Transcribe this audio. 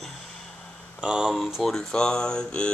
45